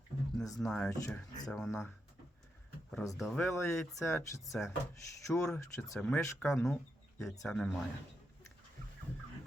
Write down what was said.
Не знаю, чи це вона роздавила яйце, чи це щур, чи це мишка, ну, яйця немає.